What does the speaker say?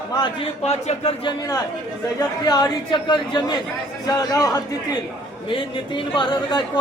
माझी 5 एकर जमीन आहे, त्याच्यातली 2.5 एकर जमीन शेळगाव हद्दीतील मी नितीन भारत गायकवाड.